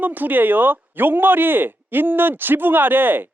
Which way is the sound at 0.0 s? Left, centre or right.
Right.